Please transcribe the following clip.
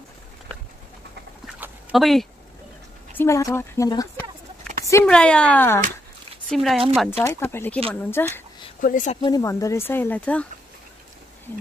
अब सिमराया छ यहाँनिर, सिमराया, सिमराया पनि भन्छ है, तपाईँहरूले के भन्नुहुन्छ? खोले साग पनि भन्दो रहेछ यसलाई त।